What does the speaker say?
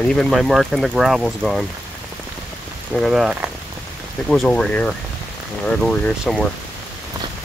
And even my mark on the gravel's gone. Look at that. It was over here. Right over here somewhere.